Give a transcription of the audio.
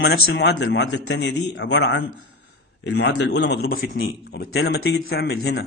نفس المعادلة. المعادلة الثانية دي عبارة عن المعادلة الأولى مضروبة في 2، وبالتالي لما تيجي تعمل هنا.